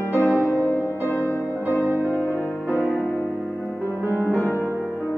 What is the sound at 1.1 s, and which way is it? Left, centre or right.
Music, left.